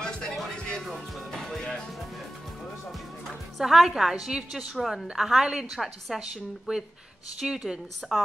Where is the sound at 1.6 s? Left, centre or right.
Centre.